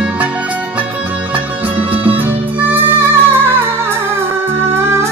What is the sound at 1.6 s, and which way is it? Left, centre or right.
Music, right.